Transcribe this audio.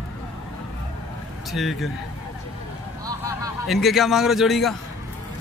ठीक है। इनके क्या मांग रहे हो जोड़ी का?